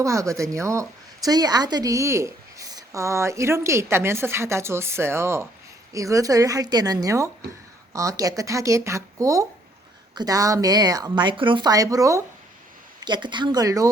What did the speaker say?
하거든요. 저희 아들이 이런 게 있다면서 사다 줬어요. 이것을 할 때는요, 깨끗하게 닦고 그 다음에 마이크로파이버로 깨끗한 걸로.